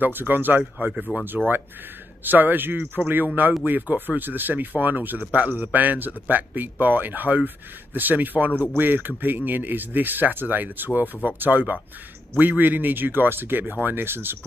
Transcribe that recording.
Dr. Gonzo. Hope everyone's all right. So, as you probably all know, we have got through to the semi-finals of the Battle of the Bands at the Backbeat Bar in Hove. The semi-final that we're competing in is this Saturday, the 12th of October. We really need you guys to get behind this and support.